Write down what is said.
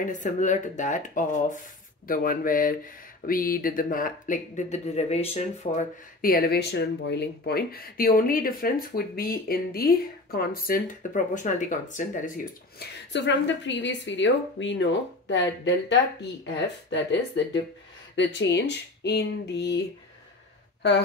Is similar to that of the one where we did the math, like did the derivation for the elevation and boiling point. The only difference would be in the constant, the proportionality constant that is used. So from the previous video, we know that delta TF, that is the change in the